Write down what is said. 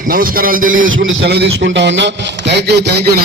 నమస్కారాలు తెలియజేసుకుంటూ సెలవు తీసుకుంటా ఉన్నా. Thank you, thank you.